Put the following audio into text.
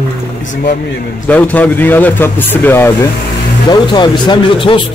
İzin var mı yememiz? Davut abi dünyalar tatlısı bir abi. Davut abi sen bize tost.